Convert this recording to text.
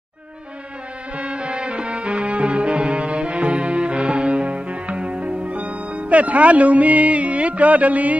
သက်ထားလူမီတော်တလီ။